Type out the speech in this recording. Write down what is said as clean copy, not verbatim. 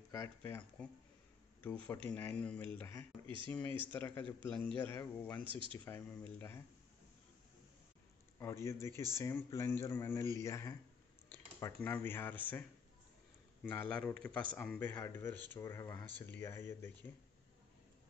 फ्लिपकार्ट पे आपको 249 में मिल रहा है। इसी में इस तरह का जो प्लंजर है वो 165 में मिल रहा है। और ये देखिए सेम प्लंजर मैंने लिया है पटना बिहार से, नाला रोड के पास अम्बे हार्डवेयर स्टोर है, वहाँ से लिया है। ये देखिए।